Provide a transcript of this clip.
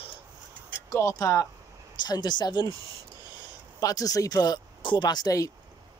Got up at 10 to 7. Back to sleep at 8:15.